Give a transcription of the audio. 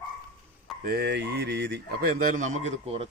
ഈ രീതി. അപ്പോൾ എന്തായാലും നമുക്കിത് കുറച്ച്.